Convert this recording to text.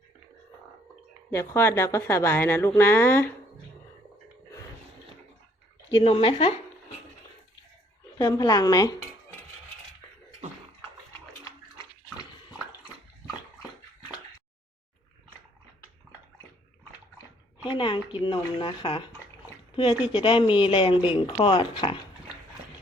เดี๋ยวคลอดแล้วก็สบายนะลูกนะ กินนมไหมคะ เพิ่มพลังไหม ให้นางกินนมนะคะ เพื่อที่จะได้มีแรงเบ่งคลอดค่ะ